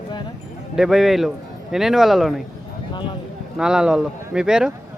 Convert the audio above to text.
70,000. ఎన్నెన్ని వాళ్ళలో ఉన్నాయి? నాలుగు నాలుగు వాళ్ళు. మీ పేరు?